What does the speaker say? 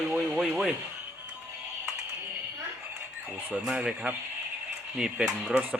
โอ้ยโอ้ยโอ้ย โอ้สวยมากเลยครับ นี่เป็นรถส